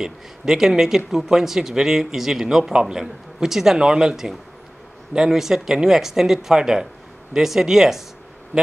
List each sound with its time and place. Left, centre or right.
0.0 s speech: centre